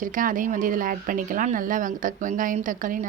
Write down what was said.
வச்சுருக்கேன். அதையும் வந்து இதில் ஆட் பண்ணிக்கலாம். நல்லா வெங்காயம் தக்காளி.